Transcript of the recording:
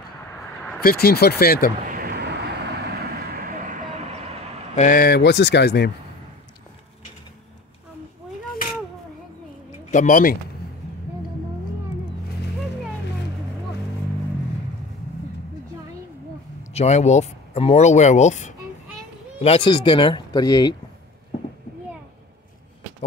15-foot phantom. And what's this guy's name? We don't know who his name is. The Mummy. Yeah, the Mummy, and his name is Wolf. The giant wolf. Giant wolf. Immortal werewolf. And that's his dinner that he ate. Yeah.